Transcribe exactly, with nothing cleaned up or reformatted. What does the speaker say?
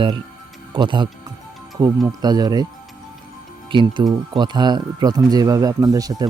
কথা খুব মুক্তা ঝরে, কিন্তু কথা প্রথম যেভাবে আপনাদের সাথে।